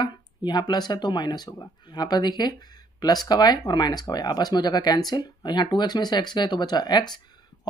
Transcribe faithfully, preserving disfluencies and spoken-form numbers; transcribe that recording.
यहाँ प्लस है तो माइनस होगा। यहाँ पर देखिए प्लस का वाई और माइनस का वाई आपस में हो जाएगा कैंसिल, और यहाँ टू एक्स में से एक्स गए तो बचा एक्स।